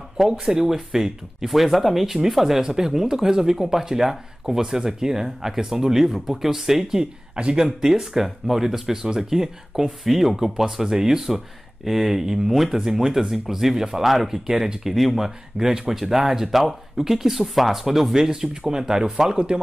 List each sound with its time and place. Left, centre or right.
0.2 s speech: centre
18.1 s speech: centre